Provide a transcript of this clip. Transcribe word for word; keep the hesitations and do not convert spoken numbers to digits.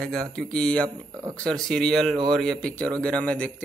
क्योंकि आप अक्सर सीरियल और ये पिक्चर वगैरह में देखते।